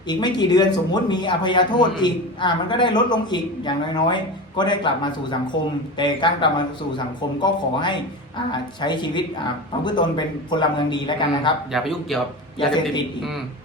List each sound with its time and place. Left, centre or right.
0.1 s a man's voice: centre
11.7 s speech: centre